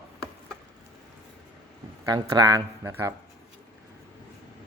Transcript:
กลางๆนะครับ